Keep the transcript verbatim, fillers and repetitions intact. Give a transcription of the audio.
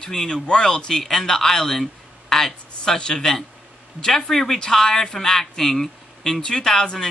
Between royalty and the island at such event. Jeffrey retired from acting in two thousand.